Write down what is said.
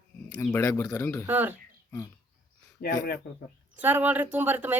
ನಿಮ್ಮ ಬಡ್ಯಾಗ ಬರ್ತಾರೇನು ರೀ? ಹ್ಞೂ ರೀ. ಯಾರು ಬರ್ತಾರೆ? ಸರ್ಗಳ್ರಿ ತುಂಬ ಮೈ.